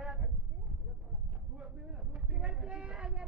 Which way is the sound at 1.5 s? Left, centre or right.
Right.